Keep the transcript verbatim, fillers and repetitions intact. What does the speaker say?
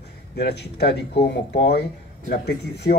Della città di Como poi la petizione.